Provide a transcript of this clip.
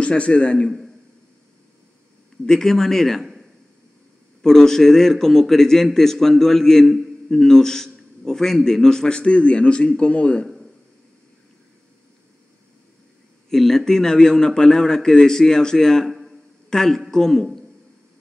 Hace daño. ¿De qué manera proceder como creyentes cuando alguien nos ofende, nos fastidia, nos incomoda? En latín había una palabra que decía, o sea, tal como.